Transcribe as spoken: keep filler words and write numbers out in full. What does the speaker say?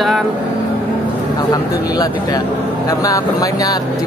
Alhamdulillah tidak, karena bermainnya di